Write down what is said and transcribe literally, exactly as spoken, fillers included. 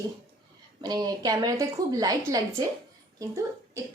মানে ক্যামেরাতে খুব লাইট লাগছে, কিন্তু।